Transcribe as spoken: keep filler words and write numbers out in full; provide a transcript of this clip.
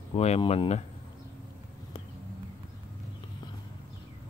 Của em mình á.